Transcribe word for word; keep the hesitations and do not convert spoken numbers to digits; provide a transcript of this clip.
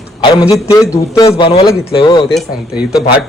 अरे म्हणजे ते धुतच बनवायला घेतलंय हो, ते सांगतोय. इथं भात.